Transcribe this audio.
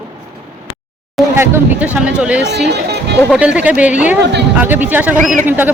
একদম বিচের সামনে চলে এসেছি। ও হোটেল থেকে বেরিয়ে আগে বিচে আসার কথা ছিল, কিন্তু আগে।